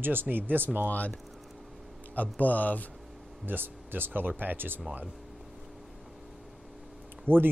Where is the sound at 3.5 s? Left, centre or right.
Right.